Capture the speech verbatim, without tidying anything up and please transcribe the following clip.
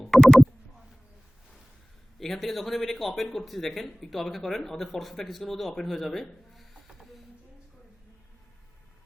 এখান থেকে যখন আমি এটাকে ওপেন করছি, দেখেন, একটু অপেক্ষা করেন, আমাদের ফটোশপটা কিছুক্ষণের মধ্যে ওপেন হয়ে যাবে।